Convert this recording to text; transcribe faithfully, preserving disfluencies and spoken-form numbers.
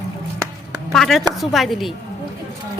পাটা তো চুবাই দিলি।